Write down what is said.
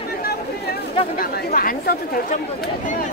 야, 근데 그렇게 안 써도 될 정도는.